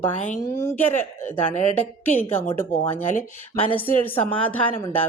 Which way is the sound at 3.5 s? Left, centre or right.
Left.